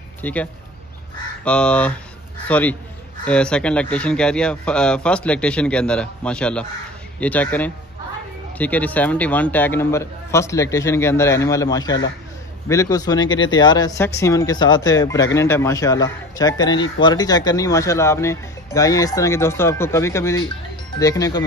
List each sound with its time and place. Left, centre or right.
0.2 s speech: centre